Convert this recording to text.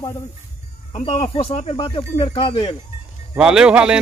Vamos dar uma força lá pra ele bater o primeiro carro dele. Valeu, valendo.